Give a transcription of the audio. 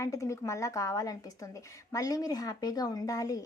అలాంటిది మీకు మళ్ళీ కావాలనిపిస్తుంది. మళ్ళీ మీరు హ్యాపీగా ఉండాలి.